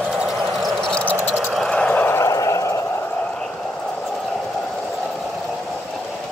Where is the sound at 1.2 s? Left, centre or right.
Centre.